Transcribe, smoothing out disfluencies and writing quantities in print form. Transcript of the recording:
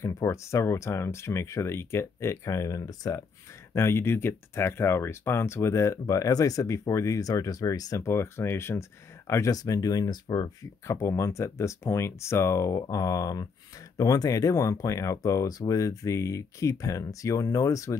And forth several times to make sure that you get it kind of in the set. Now you do get the tactile response with it, but as I said before, these are just very simple explanations. I've just been doing this for a couple of months at this point. So the one thing I did want to point out though is with the key pens, you'll notice with